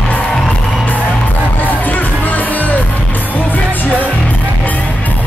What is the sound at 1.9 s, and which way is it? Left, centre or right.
Music, left.